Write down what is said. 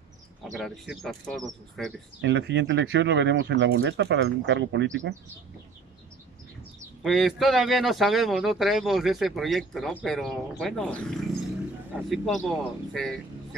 Agradeciendo a todos ustedes. En la siguiente elección lo veremos en la boleta para algún cargo político. Pues todavía no sabemos, no traemos ese proyecto, ¿no? Pero bueno, así como se